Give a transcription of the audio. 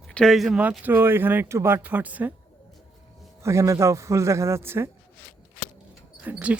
এটা এই যে মাত্র এখানে একটু বাট ফাটছে, ওখানে তাও ফুল দেখা যাচ্ছে। ঠিক।